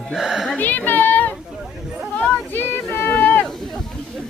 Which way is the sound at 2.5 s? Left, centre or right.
Left.